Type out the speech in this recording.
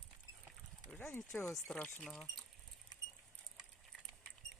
Вже нічого страшного.